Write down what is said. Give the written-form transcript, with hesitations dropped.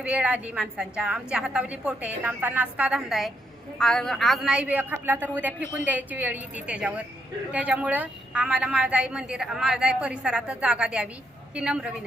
वेळ आली माणसांच्या. आमच्या हातावली पोटे आहेत, आमचा नासका धंदा आहे. आज नाही वेळ खपला तर उद्या फेकून द्यायची वेळ येते त्याच्यावर. त्याच्यामुळं आम्हाला माळजाई मंदिर, माळजाई परिसरातच जागा द्यावी ही नम्र विनंती.